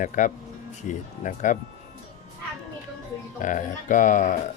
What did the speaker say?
นะครับ ขีดนะครับ ก็